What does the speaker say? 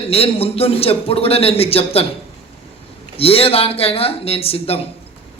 నేను ముందు నుంచి ఎప్పుడు కూడా నేను మీకు చెప్తాను, ఏ దానికైనా నేను సిద్ధం.